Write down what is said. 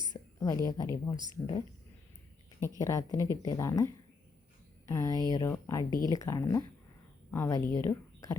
വലിയ കറി ബോൾസ് ഉണ്ട്. പിന്നെ കിറാത്തിന് കിട്ടിയതാണ് ഈ ഒരു അടിയിൽ കാണുന്ന ആ വലിയൊരു കറി.